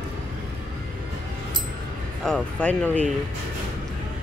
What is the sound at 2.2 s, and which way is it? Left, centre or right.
Speech, centre.